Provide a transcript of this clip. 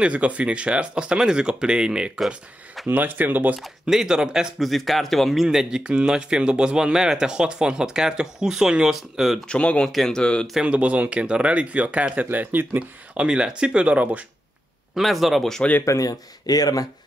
Nézzük a Finishers, aztán megnézzük a Playmakers. Nagy fémdoboz, 4 darab exkluzív kártya van mindegyik nagy fémdobozban, mellette 66 kártya, 28 csomagonként, fémdobozonként a relikvia kártyát lehet nyitni, ami lehet cipődarabos, mezdarabos, vagy éppen ilyen érme.